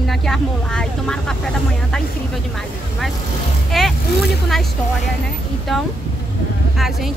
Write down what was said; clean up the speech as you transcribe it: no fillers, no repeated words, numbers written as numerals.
Que armou lá e tomaram café da manhã, tá incrível demais, gente. Mas é único na história, né? Então, a gente